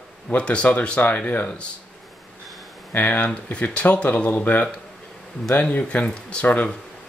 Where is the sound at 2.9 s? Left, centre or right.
Left.